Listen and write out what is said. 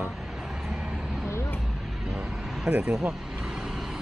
没有。嗯，还挺听话。